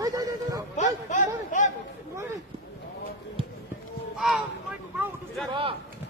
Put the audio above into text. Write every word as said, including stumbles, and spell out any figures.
Пак, пак, пак! А, майко, браво,